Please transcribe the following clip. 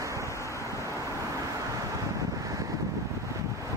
(no speech)